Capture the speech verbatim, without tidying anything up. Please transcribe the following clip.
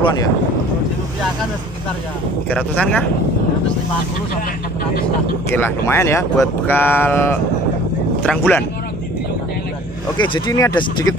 Ya. Dirupiahkan ya sekitar ya tiga ratusan kah? tiga ratus lima puluh sampai empat ratus lah. Oke lah, lumayan ya buat bekal terang bulan. Oke, jadi ini ada sedikit.